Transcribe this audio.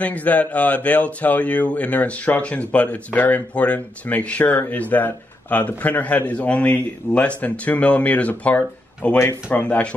Things that they'll tell you in their instructions, but it's very important to make sure, is that the printer head is only less than 2 millimeters apart away from the actual